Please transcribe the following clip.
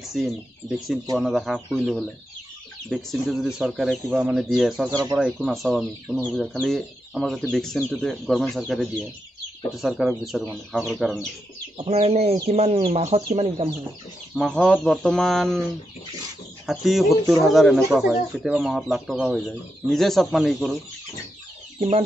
Vaccine পোৱা নাযায়। হাঁহ পুহিলে হ'লে ভেকচিনটো যদি চৰকাৰে কিবা মানে দিয়ে, চৰকাৰৰ পৰা একো নাচাওঁ আমি, কোনো সুবিধা, খালি আমাৰ যাতে ভেকচিনটোতে গভৰ্ণমেণ্ট চৰকাৰে দিয়ে, সেইটো চৰকাৰক বিচাৰোঁ মানে হাঁহৰ কাৰণে। আপোনাৰ এনেই কিমান মাহত কিমান ইনকাম হয়? মাহত বৰ্তমান 60-70 হাজাৰ এনেকুৱা হয়, কেতিয়াবা মাহত লাখ টকা হৈ যায়। নিজে চব মানে কৰোঁ। কিমান?